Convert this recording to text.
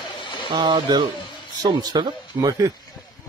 A delh sawm chhe vek mai.